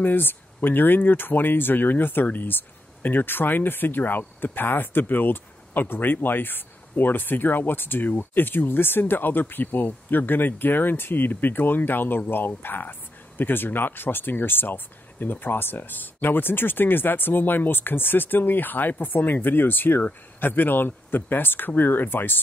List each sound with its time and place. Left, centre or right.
0.0 s speech: left